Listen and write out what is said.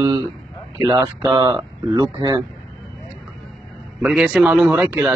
Class का look है, बल्कि ऐसे मालूम हो रहा है क्लास।